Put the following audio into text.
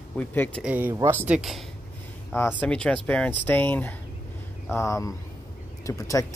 We picked a rustic semi-transparent stain to protect